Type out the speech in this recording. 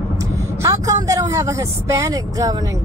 How come they don't have a Hispanic governing?